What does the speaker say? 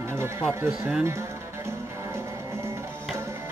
Might as well pop this in.